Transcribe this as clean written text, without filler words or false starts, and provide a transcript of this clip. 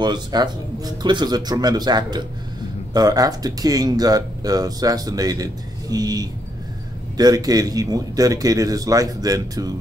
Cliff is a tremendous actor. After King got assassinated, he dedicated his life then to